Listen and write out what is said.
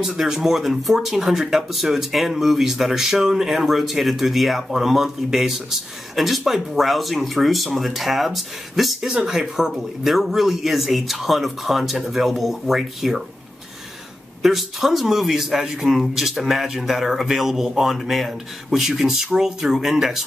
That there's more than 1,400 episodes and movies that are shown and rotated through the app on a monthly basis. And just by browsing through some of the tabs, this isn't hyperbole. There really is a ton of content available right here. There's tons of movies, as you can just imagine, that are available on demand, which you can scroll through index.